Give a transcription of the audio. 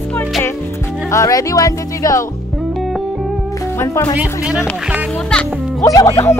Escort eh. Ready? 1, 2, 3, go. 1, 4, 1, Meron pong panguta. Kuya, wag ako.